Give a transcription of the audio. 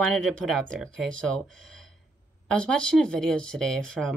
Wanted to put out there, okay? So I was watching a video today from